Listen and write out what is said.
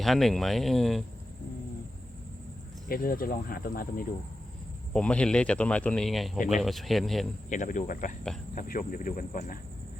51ไหมเออ เอ๊ะเราจะลองหาต้นไม้ต้นนี้ดู ผมมาเห็นเลขจากต้นไม้ต้นนี้ไง ผมก็เลยมาเห็นเห็น เห็นเราไปดูกันไป ไป ท่านผู้ชมเดี๋ยวไปดูกันก่อนนะ